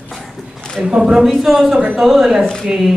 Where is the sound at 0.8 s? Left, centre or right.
Centre.